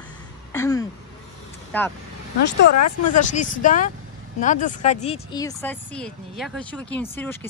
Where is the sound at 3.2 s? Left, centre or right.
Left.